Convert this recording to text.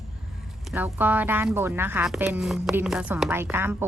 แล้วก็ด้านบนนะคะเป็นดินผสมใบก้ามปู